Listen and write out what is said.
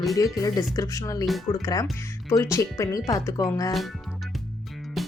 Video கீழே டிஸ்கிரிப்ஷனில் link கொடுக்குறேன், போய் செக் பண்ணி பார்த்துக்கோங்க.